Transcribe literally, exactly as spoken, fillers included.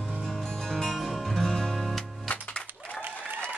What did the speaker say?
(no speech)